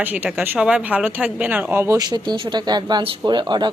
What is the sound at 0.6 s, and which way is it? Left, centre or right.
A woman's voice, centre.